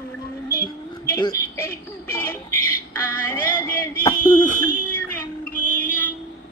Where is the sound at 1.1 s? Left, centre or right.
Centre.